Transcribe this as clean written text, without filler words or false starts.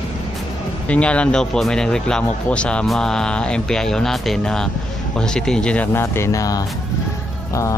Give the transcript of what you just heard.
Yun nga lang daw po, may nagreklamo po sa mga MPIO natin na o sa city engineer natin na.